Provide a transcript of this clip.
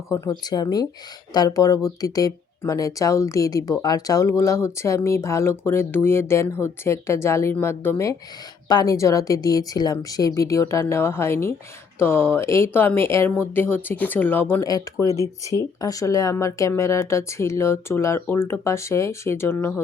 তখন হচ্ছে আমি তার পরবর্তীতে মানে চাউল দিয়ে দিব। আর চাউলগুলা হচ্ছে আমি ভালো করে ধুয়ে দেন হচ্ছে একটা জালির মাধ্যমে পানি জড়াতে দিয়েছিলাম, সেই ভিডিওটা নেওয়া হয়নি। তো এই তো আমি এর মধ্যে হচ্ছে কিছু লবণ অ্যাড করে দিচ্ছি। আসলে আমার ক্যামেরাটা ছিল চুলার উল্টো পাশে, সেজন্য।